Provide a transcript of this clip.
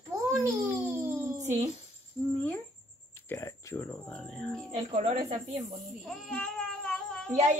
Pony. Sí. Mire. Qué chulo, Dania. El color está bien bonito. Ya.